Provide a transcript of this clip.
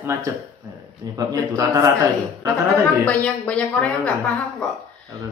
Macet. Nah, penyebabnya itu rata-rata itu. Rata-rata itu ya. Banyak banyak orang yang nggak paham kok.